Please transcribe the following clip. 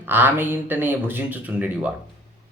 ఆమె ఇంటనే భుజించుచుండెడివాడు.